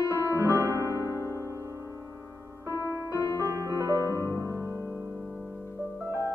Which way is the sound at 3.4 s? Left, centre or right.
Right.